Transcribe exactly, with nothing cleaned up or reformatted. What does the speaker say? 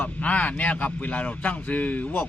อ่าเนี่ยครับเวลาเราสั่งซื้อวัว